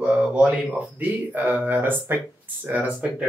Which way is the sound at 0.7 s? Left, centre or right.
Right.